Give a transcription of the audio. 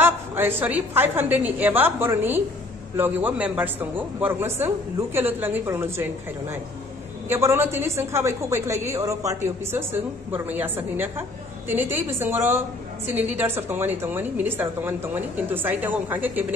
Sorry, 500 ni above borokni logi o members tongo, borokno chwng local o twlangwi borokno join khairwnai. Hingke borokno tini chwng kha bai khuk bai khlaigwi oro party office o chwng borokno yachakni nakha. Tini tei bwswng oro chini leaders rok tongmani tongmani, minister rok tongmani tongmani, kintu chaita o wngkha khe cabinet.